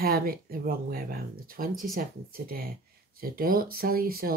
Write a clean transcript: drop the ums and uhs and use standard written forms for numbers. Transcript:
Hermit the wrong way around, the 27th today. So don't sell your soul.